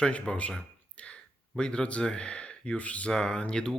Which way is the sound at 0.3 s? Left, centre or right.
Left.